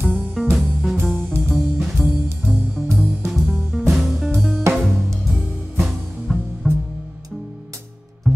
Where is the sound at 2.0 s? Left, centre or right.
Right.